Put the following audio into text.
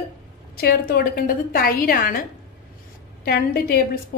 ചേർത്ത് കൊടുക്കേണ്ടത് തൈരാണ്. 2 ടേബിൾ സ്പൂൺ.